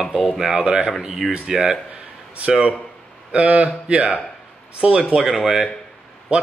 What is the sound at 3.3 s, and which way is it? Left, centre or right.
Speech, right.